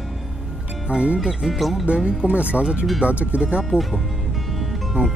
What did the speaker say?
Ainda, então devem começar as atividades aqui daqui a pouco. Não.